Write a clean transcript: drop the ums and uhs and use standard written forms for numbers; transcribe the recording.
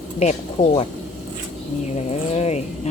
แบบขวด นี่เลย